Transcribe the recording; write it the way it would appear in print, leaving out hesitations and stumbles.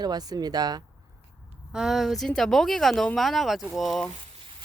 내려왔습니다. 아유, 진짜 모기가 너무 많아가지고.